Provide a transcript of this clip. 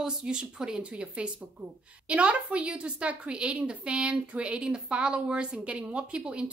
You should put it into your Facebook group. In order for you to start creating the fan, creating the followers, and getting more people into